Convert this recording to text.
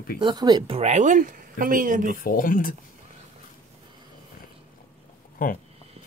They look a bit brown. I mean, deformed. Huh.